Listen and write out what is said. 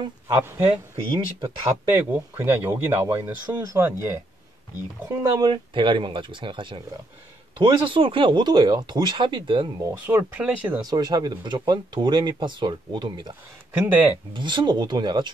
앞에 그 임시표 다 빼고 그냥 여기 나와 있는 순수한 이 콩나물 대가리만 가지고 생각하시는 거예요. 도에서 솔 그냥 5도예요. 도 샵이든 뭐 솔 플랫이든 솔 샵이든 무조건 도레미파솔 5도입니다. 근데 무슨 5도냐가